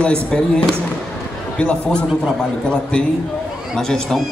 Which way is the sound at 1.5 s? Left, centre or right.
Centre.